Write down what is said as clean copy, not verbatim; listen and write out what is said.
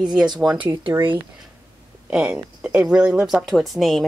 Easy as 1, 2, 3, and it really lives up to its name.